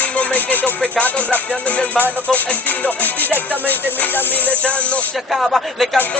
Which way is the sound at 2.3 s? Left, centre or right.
Left.